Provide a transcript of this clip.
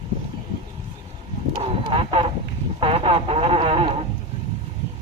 Doctor తోట కుందరు గారు.